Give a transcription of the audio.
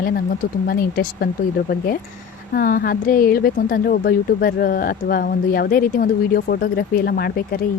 ನನಗಂತೂ ತುಂಬಾ ಇಂಟ್ರೆಸ್ಟ್ ಬಂತು ಇದ್ರ ಬಗ್ಗೆ. ಆದರೆ ಹೇಳಬೇಕು ಅಂತಂದರೆ, ಒಬ್ಬ ಯೂಟ್ಯೂಬರ್ ಅಥವಾ ಒಂದು ಯಾವುದೇ ರೀತಿ ಒಂದು ವೀಡಿಯೋ ಫೋಟೋಗ್ರಫಿ ಎಲ್ಲ ಮಾಡಬೇಕಾದ್ರೆ.